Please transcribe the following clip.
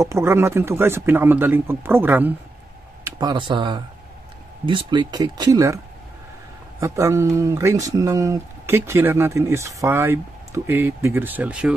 Program natin to guys sa pinakamadaling pag-program para sa display cake chiller. At ang range ng cake chiller natin is 5 to 8 degrees Celsius.